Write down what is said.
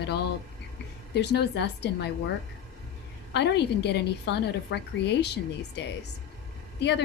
At all. There's no zest in my work. I don't even get any fun out of recreation these days. The other